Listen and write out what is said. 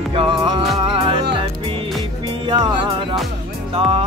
या नबी प्यारा।